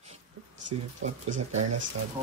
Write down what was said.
Esse perna sabe.